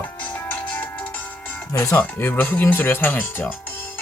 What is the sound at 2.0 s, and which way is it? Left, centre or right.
Speech, left.